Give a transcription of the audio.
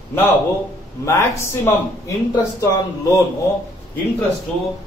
ನಾವು maximum interest on loan interest.